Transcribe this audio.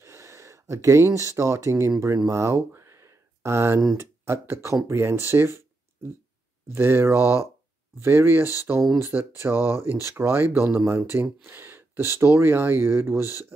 Again, starting in Brynmawr and at the comprehensive, there are various stones that are inscribed on the mountain. The story I heard was